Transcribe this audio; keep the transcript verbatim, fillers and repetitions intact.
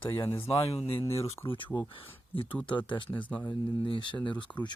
я не знаю, не, не розкручував. І тут теж не знаю, не, не, ще не розкручував.